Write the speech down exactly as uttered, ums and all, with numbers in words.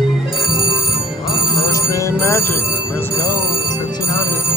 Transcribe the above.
Well, first spin magic. Let's go. fifteen hundred.